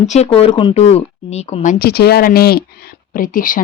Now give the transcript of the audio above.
మంచి కోరుకుంటూ నీకు మంచి చేయాలనే ప్రతి క్షణం.